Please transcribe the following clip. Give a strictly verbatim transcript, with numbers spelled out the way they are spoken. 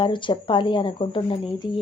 చెప్పాలి అనుకుంటున్న నీతి.